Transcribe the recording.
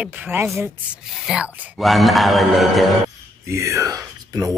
Presence felt. 1 hour later. Yeah, it's been a